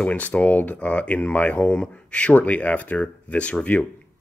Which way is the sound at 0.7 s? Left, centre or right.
Left.